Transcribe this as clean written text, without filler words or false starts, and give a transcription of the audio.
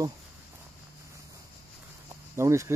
Da un iscritto.